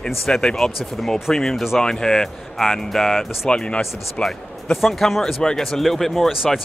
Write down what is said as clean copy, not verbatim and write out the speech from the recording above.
Instead, they've opted for the more premium design here and the slightly nicer display. The front camera is where it gets a little bit more exciting.